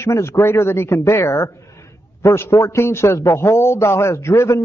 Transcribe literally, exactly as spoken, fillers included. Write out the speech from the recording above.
Is greater than he can bear. Verse fourteen says, Behold, thou hast driven